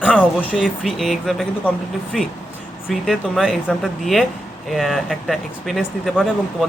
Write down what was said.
অবশ্যই এই এক্সামটা কিন্তু কমপ্লিটলি ফ্রি। ফ্রিতে তোমরা এক্সামটা দিয়ে একটা এক্সপিরিয়েন্স নিতে পারো এবং তোমাদের।